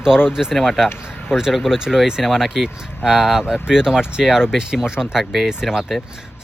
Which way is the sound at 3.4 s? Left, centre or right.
Right.